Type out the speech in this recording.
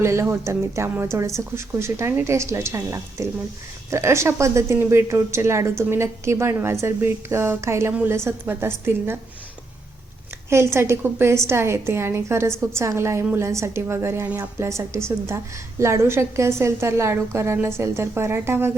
होतं मी, त्यामुळे थोडंसं खुशखुशीत आणि टेस्टला छान लागतील म्हणून. तर अशा पद्धतीने बीटरूटचे लाडू तुम्ही नक्की बनवा. जर बीट खायला मुलं सतवत असतील ना, हेल्थसाठी खूप बेस्ट आहे ते आणि खरंच खूप चांगलं आहे मुलांसाठी वगैरे आणि आपल्यासाठी सुद्धा. लाडू शक्य असेल तर लाडू करा, नसेल तर पराठा वगैरे.